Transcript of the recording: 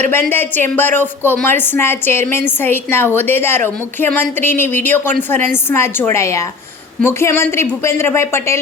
Porbandar chamber of કોમર્સના chairman સહિતના હોદ્દેદારો મુખ્યમંત્રીની વિડીયો કોન્ફરન્સમાં જોડાયા. મુખ્યમંત્રી ભૂપેન્દ્રભાઈ પટેલ.